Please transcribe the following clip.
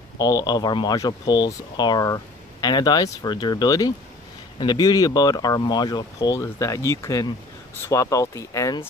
All of our modular poles are anodized for durability. And the beauty about our modular pole is that you can swap out the ends.